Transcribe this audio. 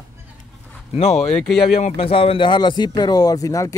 No, es que ya habíamos pensado en dejarla así, pero al final que...